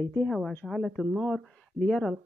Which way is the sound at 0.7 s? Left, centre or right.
Centre.